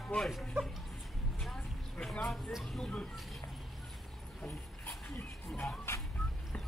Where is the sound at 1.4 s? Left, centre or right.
Centre.